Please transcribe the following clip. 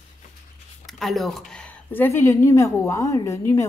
Alors, vous avez le numéro 1, le numéro